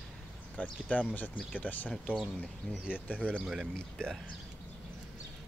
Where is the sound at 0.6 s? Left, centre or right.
Left.